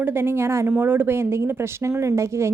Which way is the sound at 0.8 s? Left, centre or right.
Right.